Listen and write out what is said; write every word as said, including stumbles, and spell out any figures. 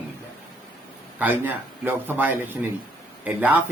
കഴിഞ്ഞ ലോക്സഭാ ഇലക്ഷനിൽ എല്ലാ.